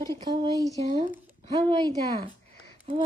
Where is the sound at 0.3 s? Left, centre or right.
Centre.